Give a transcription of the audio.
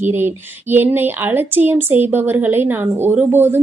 என்னை அலட்சியம் செய்பவர்களை நான் ஒருபோதும்.